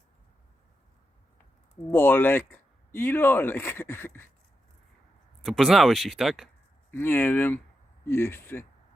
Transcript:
Bolek i Lolek. To poznałeś ich, tak? Nie wiem jeszcze.